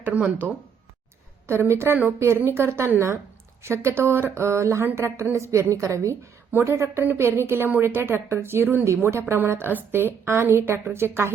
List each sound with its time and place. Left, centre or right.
0.0 s speech: right
1.5 s a woman's voice: right
7.0 s a woman's voice: right